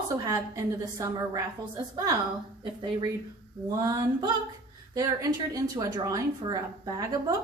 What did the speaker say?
Also have end of the summer raffles as well. If they read one book, they are entered into a drawing for a bag of books.